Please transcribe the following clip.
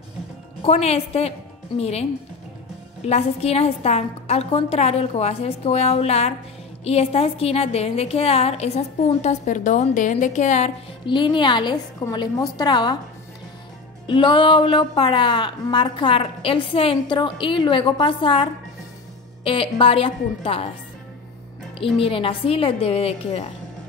Con este, miren, las esquinas están al contrario. Lo que voy a hacer es que voy a doblar y estas esquinas deben de quedar, esas puntas, perdón, deben de quedar lineales, como les mostraba. Lo doblo para marcar el centro y luego pasar varias puntadas. Y miren, así les debe de quedar.